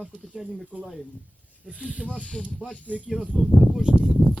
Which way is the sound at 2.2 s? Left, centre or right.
Left.